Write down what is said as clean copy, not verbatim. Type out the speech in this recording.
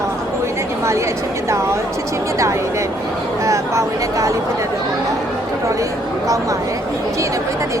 အကိုကြီးနဲ့ညီမလေးအချစ်မြတ်တာရောချစ်ချင်းမြတ်တာတွေနဲ့ပါဝင်တဲ့ကားလေးဖြစ်တဲ့အတွက်ပေါ့နော်တော်တော်လေးကောင်းပါတယ်ကြည့်ရင်လည်းပရိသတ်တွေ။